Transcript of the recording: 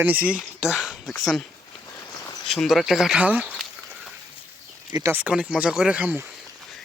নিছি এটা, দেখছেন সুন্দর একটা কাঁঠাল। এটা আজকে অনেক মজা করে খামু।